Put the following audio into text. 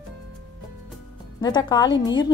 ನೆತ್ತ ಖಾಲಿ ನೀರ್ನ.